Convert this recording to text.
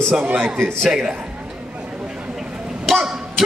Something like this. Check it out. 1, 2.